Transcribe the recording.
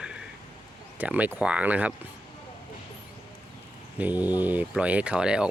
จะไม่ขวางนะครับ นี่ปล่อยให้เขาได้ออก